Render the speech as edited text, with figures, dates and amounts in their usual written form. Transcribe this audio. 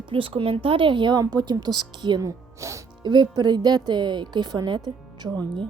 Плюс в коментарях, я вам потім то скину. І ви перейдете і кайфанете. Чого ні?